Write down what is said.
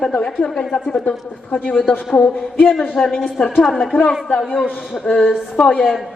Jakie organizacje będą wchodziły do szkół. Wiemy, że minister Czarnek rozdał już swoje.